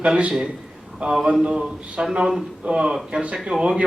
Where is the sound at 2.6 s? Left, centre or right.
Right.